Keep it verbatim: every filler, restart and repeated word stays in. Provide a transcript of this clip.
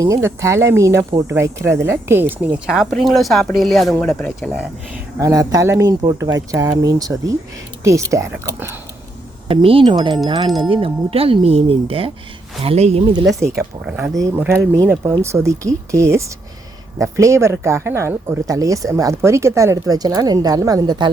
நீங்கள் இந்த தலை மீனை போட்டு வைக்கிறதுல டேஸ்ட், நீங்கள் சாப்பிட்றீங்களோ சாப்பிடலையோ அது உங்களோட பிரச்சனை. ஆனால் தலை மீன் போட்டு வச்சா மீன் சொதி டேஸ்ட்டாக இருக்கும். மீனோட நான் வந்து இந்த முரல் மீனின் தலையும் இதில் சேர்க்க போகிறேன். அது முரல் மீன் எப்பவும் சொதிக்கு டேஸ்ட். இந்த ஃப்ளேவருக்காக நான் ஒரு தலையை அது பொரிக்கத்தான் எடுத்து வச்சேன் நான், என்றாலும் அந்த தலை.